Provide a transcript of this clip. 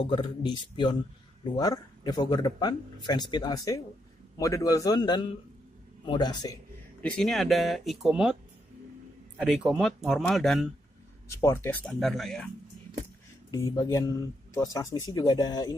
Defogger di spion luar, defogger depan, fan speed AC, mode dual zone, dan mode AC. Di sini ada eco mode, normal, dan sport ya, standar lah ya. Di bagian tuas transmisi juga ada ini.